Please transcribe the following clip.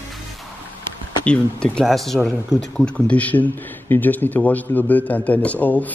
Even the glasses are in good condition. You just need to wash it a little bit and then it's off.